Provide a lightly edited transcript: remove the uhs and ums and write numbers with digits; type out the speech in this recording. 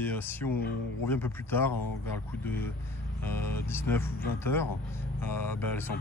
Et si on revient un peu plus tard, hein, vers le coup de 19 ou 20 heures, elles sont